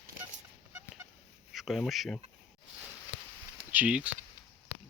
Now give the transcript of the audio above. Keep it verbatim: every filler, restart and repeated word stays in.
Шукаємо ще. Чікс.